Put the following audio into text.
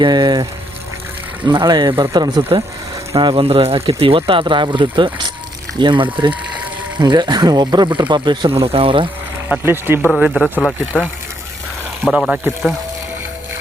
ನಾಳೆ ಬರ್ತಾರೆ ಅನ್ಸುತ್ತೆ. ನಾಳೆ ಬಂದ್ರೆ ಆಕಿತ್ತು. ಇವತ್ತಾದ್ರೆ ಆಗ್ಬಿಡ್ತಿತ್ತು. ಏನು ಮಾಡ್ತೀರಿ ಹಂಗೆ ಒಬ್ಬರು ಬಿಟ್ರೆ ಪಾಪ ಎಷ್ಟು ಮಾಡ್ಬೇಕು ಅವ್ರ. ಅಟ್ಲೀಸ್ಟ್ ಇಬ್ಬರು ಇದ್ರೆ ಚಲೋ ಆಕಿತ್ತು, ಬಡ ಬಡ ಆಕಿತ್ತು.